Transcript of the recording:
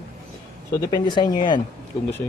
So depende sa inyo yan. Kung gusto.